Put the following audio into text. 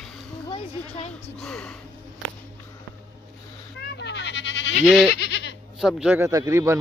What is he trying to do? ये सब जगह तकरीबन।